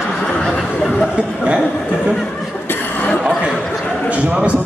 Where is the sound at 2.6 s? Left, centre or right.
Left.